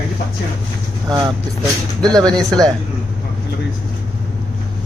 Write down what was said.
ആ, പിസ്ത. ഇത് ലെബനീസ് അല്ലേ?